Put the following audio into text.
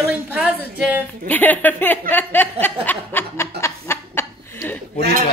Feeling positive. What do you